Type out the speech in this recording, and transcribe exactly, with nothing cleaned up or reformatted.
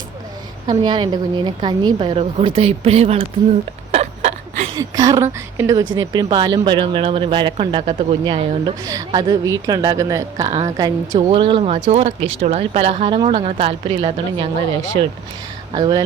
കാരണം ഞാൻ എന്റെ കുഞ്ഞിനെ കഞ്ഞിയും പയറൊക്കെ കൊടുത്താണ് ഇപ്പോഴേ വളർത്തുന്നത്. കാരണം എന്റെ കൊച്ചിന് എപ്പോഴും പാലും പഴവും വേണം പറഞ്ഞ് വഴക്കുണ്ടാക്കാത്ത കുഞ്ഞായതുകൊണ്ട് അത് വീട്ടിലുണ്ടാക്കുന്ന കഞ്ഞി ചോറുകളും ചോറൊക്കെ ഇഷ്ടമുള്ളൂ. അതിന് പലഹാരങ്ങളോട് അങ്ങനെ താല്പര്യമില്ലാത്തതുകൊണ്ട് ഞങ്ങൾ രക്ഷപ്പെട്ടു. അതുപോലെ.